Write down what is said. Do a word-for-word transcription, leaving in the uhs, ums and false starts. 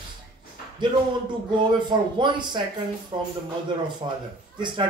They don't want to go away for one second from the mother or father. They start.